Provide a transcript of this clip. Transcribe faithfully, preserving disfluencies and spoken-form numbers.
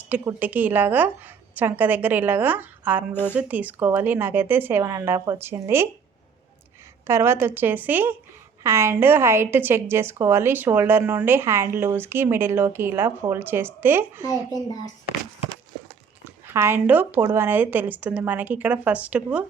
కుట్టికి ఇలాగా చంక దగ్గర ఇలాగా ఆర్మ్ లూజు తీసుకోవాలి. నాకైతే seven and half వచ్చింది. తర్వాత వచ్చేసి hand height check చేసుకోవాలి. షోల్డర్ నుండి హ్యాండ్ లూజ్కి మిడిల్లోకి ఇలా ఫోల్డ్ చేస్తే హ్యాండ్ పొడవు అనేది తెలుస్తుంది మనకి. ఇక్కడ ఫస్ట్కు.